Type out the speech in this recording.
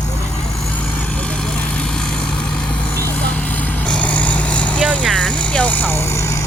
เกี่ยวหญ้าหรือเกี่ยวข้าว